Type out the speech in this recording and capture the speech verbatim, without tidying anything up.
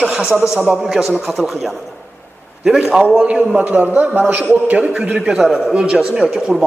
Hasadi sababli ukasini qatl qilgan edi. Demak, avvalgi ummatlarda mana shu o't kelib kuydirib ketar edi, o'ljasini yoki qurbon.